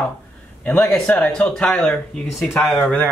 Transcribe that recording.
And like I said, I told Tyler, you can see Tyler over there.